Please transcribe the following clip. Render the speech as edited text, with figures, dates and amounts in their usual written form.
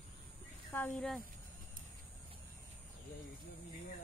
का गिरा?